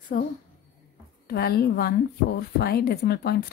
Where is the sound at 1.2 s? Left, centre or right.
Left.